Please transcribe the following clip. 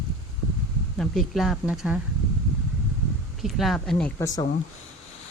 น้ำพริกลาบนะคะ พริกลาบอเนกประสงค์